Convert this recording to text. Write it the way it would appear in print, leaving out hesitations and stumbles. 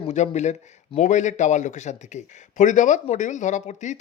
মুজাম্মিলের মোবাইলের tower location থেকে। Faridabad module ধরা পড়তেই।